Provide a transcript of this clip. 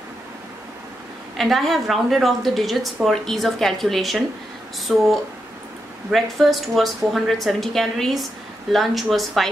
And I have rounded off the digits for ease of calculation. So breakfast was 470 calories, lunch was